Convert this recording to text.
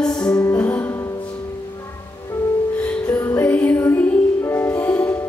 Love the way you eat.